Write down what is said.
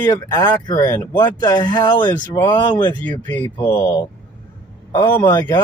Of Akron, what the hell is wrong with you people? Oh my God.